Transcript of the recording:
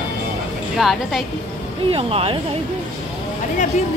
Gak ada Thai tea. Iya, nggak ada Thai tea. Adanya bir.